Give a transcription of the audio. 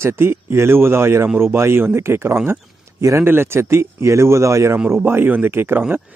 2,70,000 ரூபாய் வந்து கேட்குறாங்க. 2,70,000 ரூபாய் வந்து கேட்குறாங்க.